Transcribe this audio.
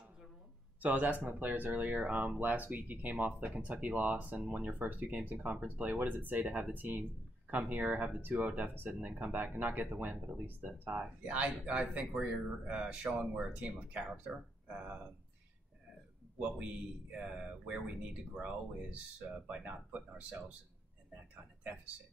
So I was asking the players earlier, last week you came off the Kentucky loss and won your first two games in conference play. What does it say to have the team come here, have the 2-0 deficit, and then come back and not get the win, but at least the tie? Yeah, I think we're showing we're a team of character. Where we need to grow is by not putting ourselves in that kind of deficit.